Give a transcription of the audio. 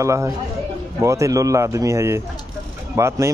वाला है, बहुत ही लुल्ला आदमी है ये, बात नहीं।